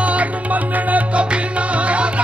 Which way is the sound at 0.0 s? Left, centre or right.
Right.